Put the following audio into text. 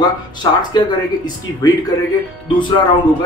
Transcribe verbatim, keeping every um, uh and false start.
Sharks क्या करेंगे, इसकी वेट करेंगे, दूसरा राउंड होगा।